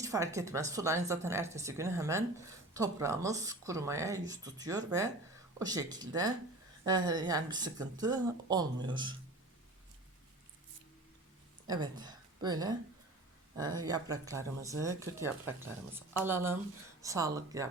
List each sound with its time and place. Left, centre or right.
0.0 s speech: centre
11.7 s a woman's voice: centre